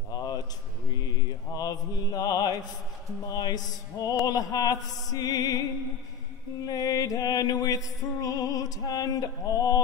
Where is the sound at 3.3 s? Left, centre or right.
Left.